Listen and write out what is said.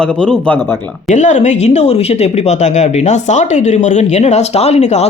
பார்க்க போறோம். வாங்க பார்க்கலாம். எல்லாருமே இந்த ஒரு விஷயத்தை எப்படி பார்த்தாங்க அப்படின்னா, சாட்டை துரைமுருகன் என்னடா ஸ்டாலினுக்கு